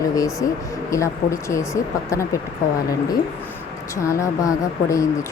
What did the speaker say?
వేసి ఇలా పొడి చేసి పక్కన పెట్టుకోవాలండి. చాలా బాగా పొడయింది.